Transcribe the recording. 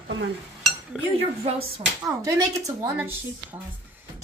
Come on. You're gross one. Oh. Do we make it to one? That's cheap.